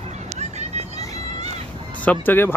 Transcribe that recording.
সব থেকে।